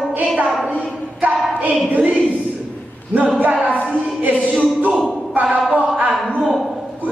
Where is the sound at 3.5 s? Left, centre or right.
Right.